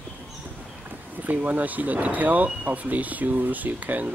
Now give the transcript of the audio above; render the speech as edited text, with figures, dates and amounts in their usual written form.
If you wanna see the detail of these shoes, you can